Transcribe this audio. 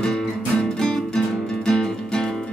(no speech)